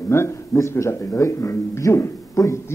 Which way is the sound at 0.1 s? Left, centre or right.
Left.